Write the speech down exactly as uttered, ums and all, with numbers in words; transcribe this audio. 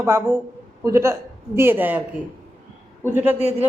বাবু পুজোটা দিয়ে দেয় আর কি। পুজোটা দিয়ে দিলে।